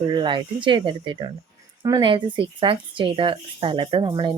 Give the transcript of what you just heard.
ഫുള്ളായിട്ടും ചെയ്തെടുത്തിട്ടുണ്ട്. നമ്മൾ നേരത്തെ സിക്സ് ആക്സ് ചെയ്ത സ്ഥലത്ത് നമ്മൾ